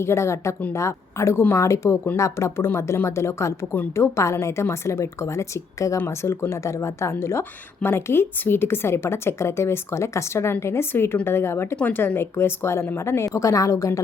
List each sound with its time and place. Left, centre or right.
0.0 s a woman's voice: left